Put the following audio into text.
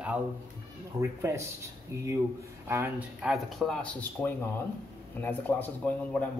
I'll request you, and as the class is going on, what